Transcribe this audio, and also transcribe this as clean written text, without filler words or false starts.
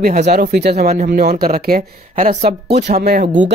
भी हज़ारों फीचर्स हमने ऑन कर रखे हैं, है ना। सब कुछ हमें गूगल।